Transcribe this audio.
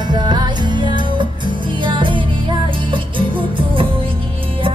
Ia iri ai i roto i ia.